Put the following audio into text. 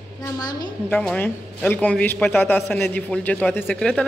Da, mami? Da, mami. Îl convingi pe tata să ne divulge toate secretele?